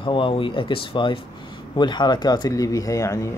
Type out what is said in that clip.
هواوي X5 والحركات اللي بيها يعني.